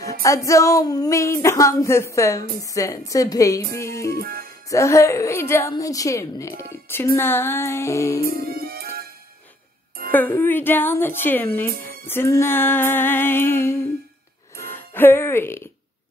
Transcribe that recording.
I don't mean on the phone, Santa baby. So hurry down the chimney tonight. Hurry down the chimney tonight. Hurry.